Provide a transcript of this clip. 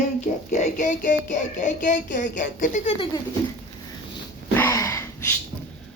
Gel gel gel gel gel gel gel gel gel. Gıdı gıdı gıdı. Şşt.